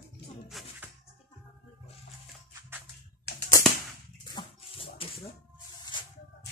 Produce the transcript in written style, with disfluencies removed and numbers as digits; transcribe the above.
Sakit na akong likod.